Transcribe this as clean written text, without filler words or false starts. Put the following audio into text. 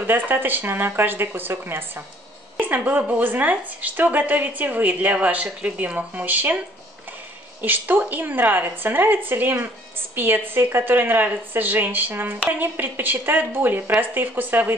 Достаточно на каждый кусок мяса. Интересно было бы узнать, что готовите вы для ваших любимых мужчин и что им нравится. Нравятся ли им специи, которые нравятся женщинам? Они предпочитают более простые вкусовые.